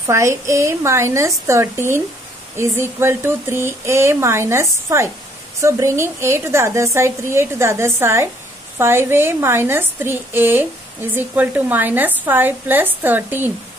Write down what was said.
5a minus 13 is equal to 3a minus 5. So bringing a to the other side, 3a to the other side, 5a minus 3a is equal to minus 5 plus 13.